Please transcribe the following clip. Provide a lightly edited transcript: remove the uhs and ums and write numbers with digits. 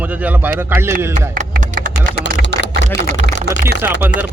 याला बाहेर काढले गेलेलं आहे, त्याला समाजाची झाली पाहिजे. नक्कीच आपण जर.